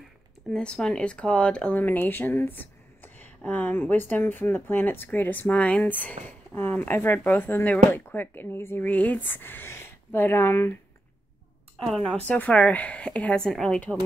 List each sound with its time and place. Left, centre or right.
0.5 s speech: centre
1.8 s speech: left
11.8 s speech: centre
12.3 s speech: centre